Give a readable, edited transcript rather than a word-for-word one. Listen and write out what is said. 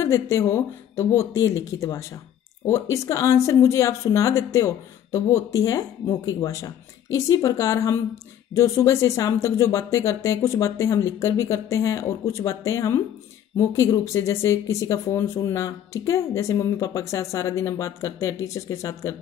देते हो तो वो होती है लिखित भाषा, और इसका आंसर मुझे आप सुना देते हो तो वो होती है मौखिक भाषा। इसी प्रकार हम जो सुबह से शाम तक जो बातें करते हैं, कुछ बातें हम लिखकर भी करते हैं और कुछ बातें हम मौखिक रूप से, जैसे किसी का फ़ोन सुनना, ठीक है, जैसे मम्मी पापा के साथ सारा दिन हम बात करते हैं, टीचर्स के साथ करते।